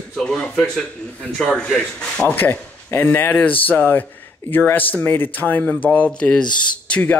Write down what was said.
So we're going to fix it and charge Jason. Okay. And that is, your estimated time involved is two guys.